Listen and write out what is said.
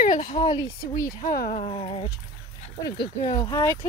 Holly, sweetheart. What a good girl. Hi,